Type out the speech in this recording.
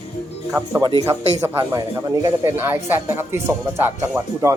ครับ สวัสดีครับตี้สะพานใหม่นะครับ อันนี้ก็จะเป็น RXZ นะครับที่ส่งมาจากจังหวัดอุดร